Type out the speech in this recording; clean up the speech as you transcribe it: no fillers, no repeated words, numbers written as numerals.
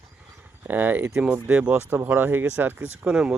ইতিমধ্যে বস্তা ভরা হয়ে গেছে, আর কিছুক্ষণের মধ্যে।